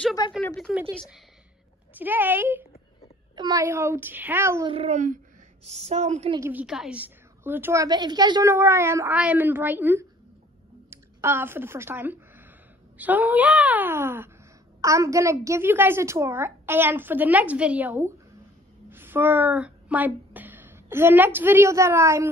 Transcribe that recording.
So back in Today, my hotel room. So I'm gonna give you guys a little tour of it. If you guys don't know where I am, I am in Brighton for the first time. So yeah, I'm gonna give you guys a tour, and for the next video, the next video that I'm